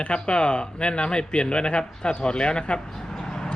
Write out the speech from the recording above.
นะครับ ก็แนะนำให้เปลี่ยนด้วยนะครับ ถ้าถอดแล้วนะครับ